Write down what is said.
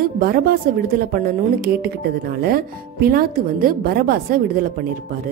பரபாசை விடுதலை பண்ணணும்னு கேட்டுக்கிட்டதுனால பிலாத்து வந்து பரபாசை விடுதலை பண்ணிருப்பாரு.